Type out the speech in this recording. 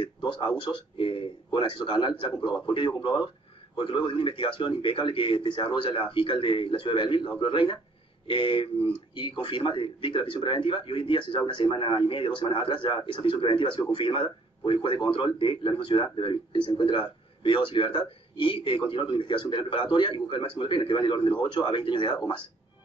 Dos abusos con acceso carnal ya comprobados. ¿Por qué digo comprobados? Porque luego de una investigación impecable que desarrolla la fiscal de la ciudad de Bell Ville, la doctora Reina, y confirma, dicta la prisión preventiva, y hoy en día, hace ya una semana y media, 2 semanas atrás, ya esa prisión preventiva ha sido confirmada por el juez de control de la misma ciudad de Bell Ville. Él se encuentra privado de libertad y continúa con la investigación penal preparatoria y busca el máximo de pena, que va en el orden de los 8 a 20 años de edad o más.